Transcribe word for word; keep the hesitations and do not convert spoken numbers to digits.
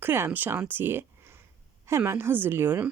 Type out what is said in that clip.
Krem şantiyi hemen hazırlıyorum.